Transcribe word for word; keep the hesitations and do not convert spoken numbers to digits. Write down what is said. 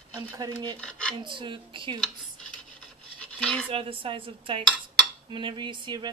I'm cutting it into cubes. These are the size of dice. Whenever you see a